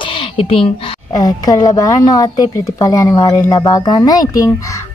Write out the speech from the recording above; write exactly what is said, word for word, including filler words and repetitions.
ඉතින් කරලා බලන්න ඔයත් ඒ ප්‍රතිඵලය අනිවාර්යෙන් ලබා ගන්න. ඉතින්.